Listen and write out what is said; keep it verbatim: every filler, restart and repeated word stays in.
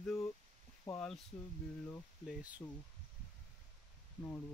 ಇದು ಫಾಲ್ಸು ಬೀಳೋ ಪ್ಲೇಸು ನೋಡುವ.